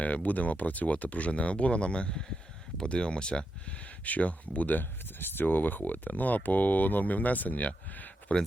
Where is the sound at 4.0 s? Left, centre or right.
Left.